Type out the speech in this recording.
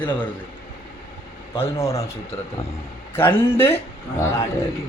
இதில் வருது 11ஆம் சூத்திரத்தில் கண்டு காட்டல்.